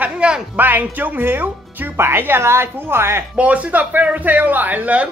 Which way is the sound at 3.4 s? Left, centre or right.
Centre.